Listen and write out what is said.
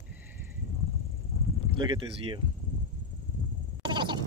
Look at this view.